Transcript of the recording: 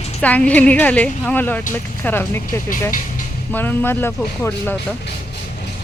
चांगले निघाले. आम्हाला वाटलं की खराब निघते की काय, म्हणून मधला खोडला होता.